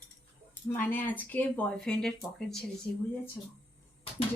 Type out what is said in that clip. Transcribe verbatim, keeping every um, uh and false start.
মানে আজকে বয়ফ্রেন্ডের পকেট ছেড়েছি, বুঝেছো?